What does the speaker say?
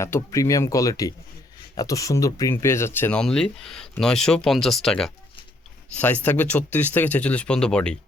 এত premium quality, এত সুন্দর প্রিন্ট পেয়ে যাচ্ছেন অনলি 950 টাকা। সাইজ থাকবে 36 থেকে 46 পর্যন্ত বডি।